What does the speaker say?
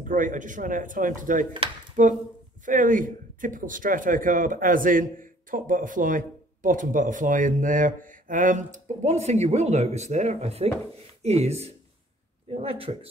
Great, I just ran out of time today, but fairly typical Stratocarb, as in top butterfly, bottom butterfly in there. But one thing you will notice there, I think, is the electrics.